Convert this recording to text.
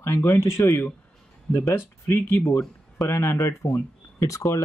I'm going to show you the best free keyboard for an Android phone. It's called